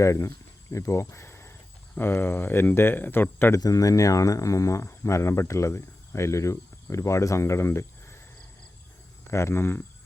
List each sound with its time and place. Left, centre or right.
0.0 s speech: left
2.0 s speech: left
3.6 s speech: left
9.3 s speech: left